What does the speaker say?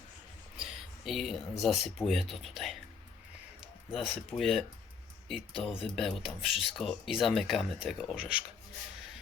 I zasypuję to tutaj. Zasypuję i to wybełtam wszystko i zamykamy tego orzeszka.